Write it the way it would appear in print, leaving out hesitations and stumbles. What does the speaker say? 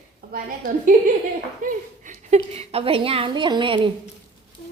เอาไปได้ตัวนี้ เอาไปย่าเลี้ยงแน่นี่